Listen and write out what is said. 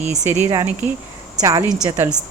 ఈ శరీరానికి చాలించ.